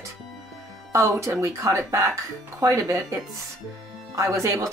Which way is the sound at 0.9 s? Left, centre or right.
Right.